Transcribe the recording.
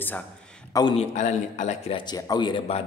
Sa aw ni Ala ni Ala kira cɛ, aw yɛrɛ b'a.